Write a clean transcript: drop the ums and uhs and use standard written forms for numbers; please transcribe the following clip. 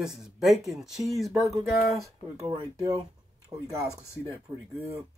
This is bacon cheeseburger, guys. Here we go right there. Hope you guys can see that pretty good.